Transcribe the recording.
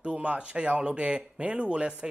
သူ့အမရှက်ရအောင်လုပ်တယ်မင်းလူကိုလည်းစိတ်။